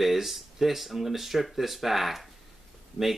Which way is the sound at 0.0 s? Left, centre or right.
Centre.